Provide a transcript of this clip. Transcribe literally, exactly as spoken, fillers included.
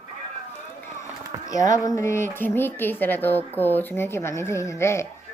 여러분들이 재미있게 있어라도 그 중요하게 많이 들리는데.